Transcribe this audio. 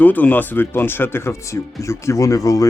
Тут у нас ідуть планшети гравців, які вони великі.